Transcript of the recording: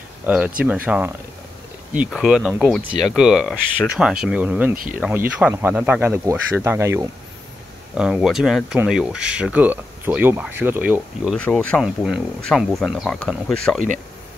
基本上一颗能够结个10串是没有什么问题。然后一串的话，它大概的果实大概有，我这边种的有10个左右吧，10个左右。有的时候上部分的话可能会少一点。